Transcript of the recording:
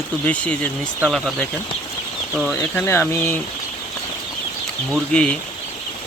একটু বেশি, যে নিচতলাটা দেখেন। তো এখানে আমি মুরগি।